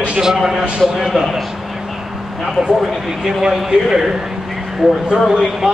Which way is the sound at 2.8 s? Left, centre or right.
Centre.